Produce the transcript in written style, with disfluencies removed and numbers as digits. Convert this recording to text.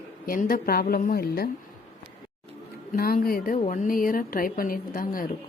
எந்த ப்ராப்ளமும் இல்லை. நாங்கள் இதை 1 இயராக ட்ரை பண்ணிட்டு தாங்க இருக்கோம்.